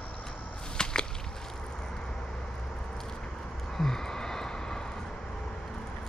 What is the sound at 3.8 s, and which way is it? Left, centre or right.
Vehicle, centre.